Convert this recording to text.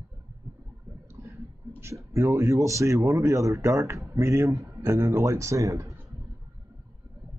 You will see one or the other, dark, medium, and then the light sand.